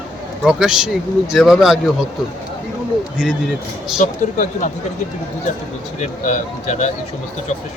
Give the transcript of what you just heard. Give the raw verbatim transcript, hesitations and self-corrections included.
প্রকাশ্যে এগুলো যেভাবে আগে হতো, এগুলো ধীরে ধীরে কমছে। দপ্তরের কয়েকজন আধিকারিকের বিরুদ্ধে যে আপনি বলছিলেন, আহ, যারা এই সমস্ত চক্রের।